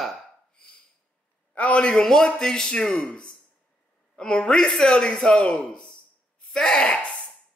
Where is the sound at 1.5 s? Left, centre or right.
Left.